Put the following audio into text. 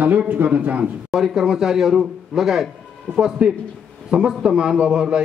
Salute गर्न चाहन्छु। प्रहरी कर्मचारीहरू लगायत उपस्थित समस्त महानुभावहरूलाई।